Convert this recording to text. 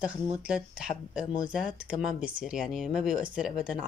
تستخدموا 3 حب موزات كمان بيصير، يعني ما بيؤثر ابدا.